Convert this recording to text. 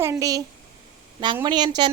అండి, నాగమణి.